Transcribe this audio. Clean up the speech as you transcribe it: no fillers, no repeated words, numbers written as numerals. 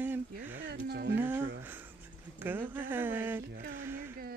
You're good, Mommy. No. Go ahead. Keep going, you're good.